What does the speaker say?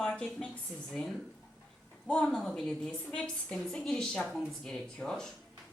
Fark etmeksizin Bornova Belediyesi web sitemize giriş yapmamız gerekiyor.